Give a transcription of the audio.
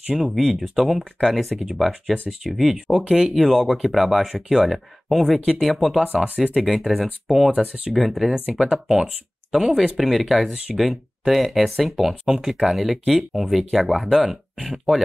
Assistindo vídeos. Então vamos clicar nesse aqui de baixo de assistir vídeos. Ok, e logo aqui para baixo aqui, olha, vamos ver que tem a pontuação. Assista e ganhe 300 pontos, assista e ganhe 350 pontos. Então vamos ver esse primeiro aqui, assiste e ganhe 100 pontos. Vamos clicar nele aqui, vamos ver aqui aguardando. Olha,